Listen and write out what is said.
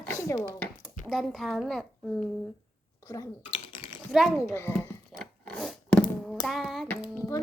치즈 먹어볼게요. 난 다음에 고라니. 고라니를 먹어볼게요. 고라니.